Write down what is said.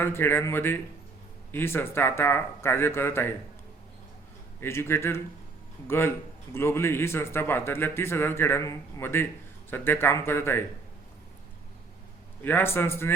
खेड्यांमध्ये ही संस्था आता कार्य करत आहे. Educated girl globally ही संस्था भारतातल्या 30,000 खेड्यांमध्ये सध्या काम करत आहे. या संस्थेने.